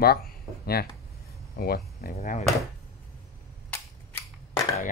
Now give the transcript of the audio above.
Bót nha. Quên, này phải tháo rồi.